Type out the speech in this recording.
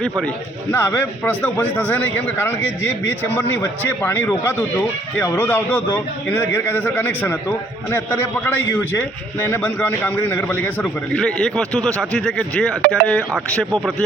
ફરી. ના, હવે પ્રશ્ન ઉપસ્થિત થશે નહીં, કેમ કે કારણ કે જે બે ચેમ્બરની વચ્ચે પાણી રોકાતું હતું, એ અવરોધ આવતો હતો, એની અંદર ગેરકાયદેસર કનેક્શન હતું અને અત્યારે એ પકડાઈ ગયું છે અને એને બંધ કરવાની કામગીરી નગરપાલિકાએ શરૂ કરેલી. એટલે એક વસ્તુ તો સાચી છે કે જે અત્યારે આક્ષેપો પ્રતિ.